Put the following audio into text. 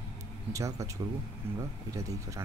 যা কাজ করব আমরা এটাতেই।